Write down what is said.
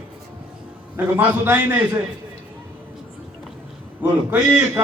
નકર માસું તો અહીં નહીં છે. બોલો, કઈ.